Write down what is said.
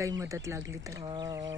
काही मदत लागली तर.